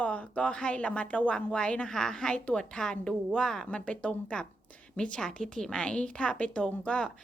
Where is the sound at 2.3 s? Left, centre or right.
Left.